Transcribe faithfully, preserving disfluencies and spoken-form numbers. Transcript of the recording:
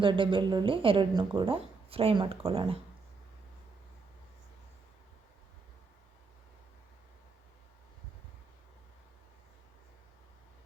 ಗಡ್ಡೆ ಬೆಳ್ಳುಳ್ಳಿ ಎರಡನ್ನೂ ಕೂಡ ಫ್ರೈ ಮಾಡ್ಕೊಳ್ಳೋಣ.